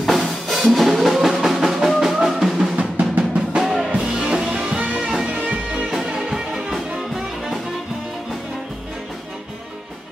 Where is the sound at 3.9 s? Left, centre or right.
Right.